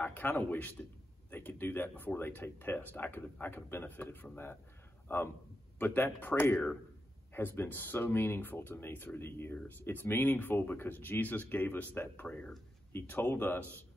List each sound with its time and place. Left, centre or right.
0.0 s a man's voice: left